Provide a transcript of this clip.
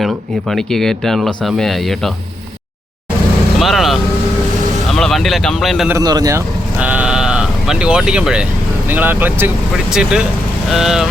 ഈ പണിക്ക് കയറ്റാനുള്ള സമയമായി കേട്ടോ. കുമാറാണോ നമ്മളെ വണ്ടിയിലെ കംപ്ലൈൻറ്റ് എന്തെന്ന് പറഞ്ഞാൽ, വണ്ടി ഓട്ടിക്കുമ്പോഴേ നിങ്ങൾ ആ ക്ലച്ച് പിടിച്ചിട്ട്.